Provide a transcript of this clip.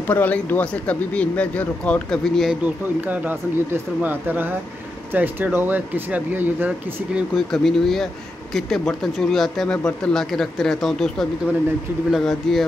ऊपर वाले की दुआ से कभी भी इनमें जो रुकावट कभी नहीं आई दोस्तों। इनका राशन युद्धस्तर में आता रहा है, चाहे स्टेट हो गया किसी का भी है, युद्ध किसी के लिए कोई कमी नहीं हुई है। कितने बर्तन चोरी आते हैं, मैं बर्तन ला के रखते रहता हूँ दोस्तों। अभी तो मैंने नेमचीट भी लगा दी है।